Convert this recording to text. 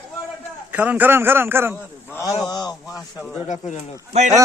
কারণ কারণ কারণ কারণ। ভাই।